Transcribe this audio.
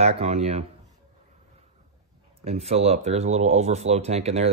Back on you and fill up. There's a little overflow tank in there.